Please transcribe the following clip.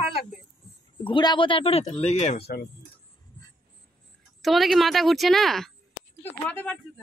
ঘুরাবো তারপরে তো। লেগে যাবে স্যার। তোমাদের কি মাথা ঘুরছে না? ঘোরাতে পারছিস।